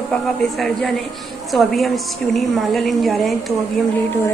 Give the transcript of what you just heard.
पापा का विसर्जन है। सो अभी हम सिवनी माला लेने जा रहे हैं, तो अभी हम लेट हो रहे हैं।